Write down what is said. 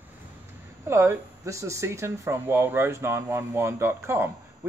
Hello, this is Seaton from wildrose911.com. We